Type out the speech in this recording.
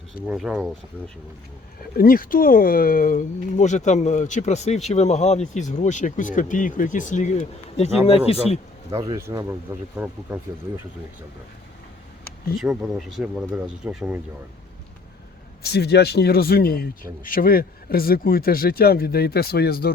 Если бы он жаловался, конечно, бы был. Ніхто, може, там чи просив, чи вимагав якісь гроші, якусь Ні, копійку, якісь на якісь Наоборот, да, даже если, наоборот, даже коробку конфет даешь, это не хотят брать. Почему? Потому что все благодарят за то, что мы делаем. Всі вдячні і розуміють, Конечно. Що ви ризикуєте життям, віддаєте своє здоров'я.